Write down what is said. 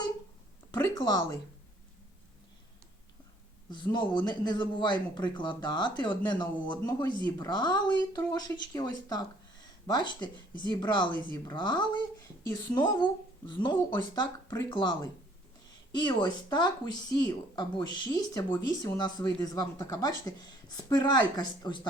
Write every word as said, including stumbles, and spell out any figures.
Приклали. Знову не, не забуваємо прикладати одне на одного, зібрали трошечки ось так. Бачите, зібрали, зібрали і знову, знову ось так приклали. І ось так усі або шість, або вісім у нас вийде з вами така, бачите, спиралька ось така.